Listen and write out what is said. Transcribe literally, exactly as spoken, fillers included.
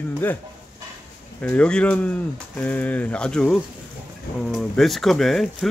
있는데, 에, 여기는 에, 아주 어, 매스컴에.